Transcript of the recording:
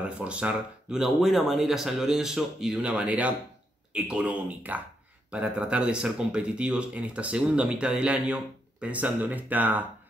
Reforzar de una buena manera San Lorenzo y de una manera económica, para tratar de ser competitivos en esta segunda mitad del año, pensando en esta